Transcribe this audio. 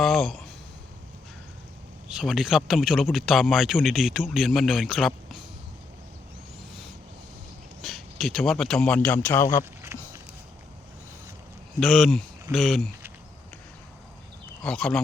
สวัสดีครับท่านผู้ชมและผู้ติดตามมาช่วงดีๆทุเรียนมะเนินครับ กิจวัตรประจำวันยามเช้าครับ เดินเดิน ออกกำลัง